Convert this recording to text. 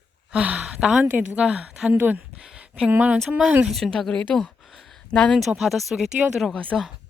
아, 나한테 누가 단돈 100만 원, 1000만 원을 준다 그래도 나는 저 바닷속에 뛰어들어가서.